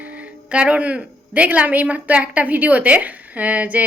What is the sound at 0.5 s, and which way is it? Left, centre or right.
A man's voice, right.